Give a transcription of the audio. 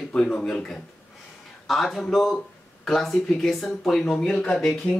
Polynomial कहते हैं। आज हम लोग क्लासिफिकेशन पॉलिनोमियल का देखेंगे।